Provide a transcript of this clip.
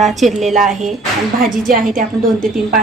चिरलेला आहे आणि भाजी जी आहे ती आपण 2 ते 3 पाणी.